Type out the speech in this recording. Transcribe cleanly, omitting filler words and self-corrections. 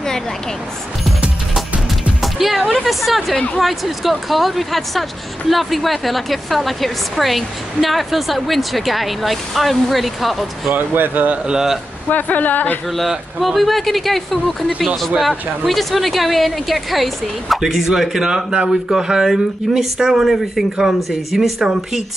No leggings. Yeah, all of a sudden Brighton's got cold. We've had such lovely weather, like it felt like it was spring. Now it feels like winter again. Like I'm really cold. Right, weather alert. Weather alert. Weather alert. Well, we were going to go for a walk on the beach, but we just want to go in and get cosy. Look, he's woken up. Now we've got home. You missed out on everything, Carmsies. You missed out on pizza.